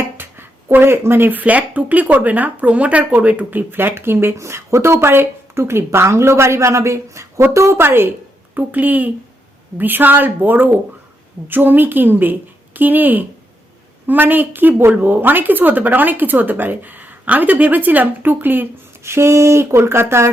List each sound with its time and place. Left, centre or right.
0.2 s a sound: right
1.4 s speech: right
7.5 s speech: right
7.8 s speech: right
8.5 s speech: right
19.0 s speech: right